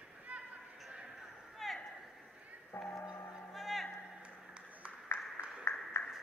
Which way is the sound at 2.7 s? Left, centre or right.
Left.